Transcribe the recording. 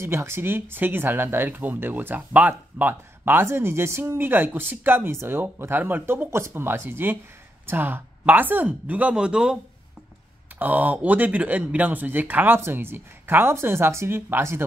집이 확실히 색이 잘 난다 이렇게 보면 되고, 자, 맛. 맛은 이제 식미가 있고 식감이 있어요. 뭐 다른 말로 또 먹고 싶은 맛이지. 자, 맛은 누가 뭐도 오대비료 N 미량요소 이제 강합성이지. 강합성에서 확실히 맛이 더